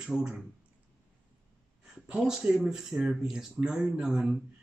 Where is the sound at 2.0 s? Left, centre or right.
Centre.